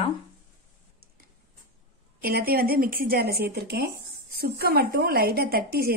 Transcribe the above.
எல்லாத்தையும் வந்து மிக்சி ஜாரில் சேர்த்துருக்கேன். சுக்கை மட்டும் லைட்டாக தட்டி.